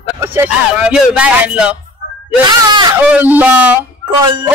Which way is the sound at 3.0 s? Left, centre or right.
Centre.